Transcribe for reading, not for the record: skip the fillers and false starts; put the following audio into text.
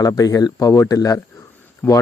கலப்பைகள், power tiller.